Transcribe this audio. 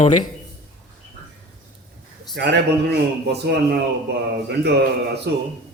ನೋಡಿ. ಯಾರೇ ಬಂದ್ರು ಬಸವನ್ನ ಒಬ್ಬ ಗಂಡು ಹಸು.